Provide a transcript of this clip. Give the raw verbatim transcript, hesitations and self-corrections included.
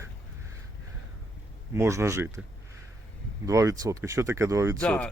Можна жити. два відсотки. Що таке два відсотки?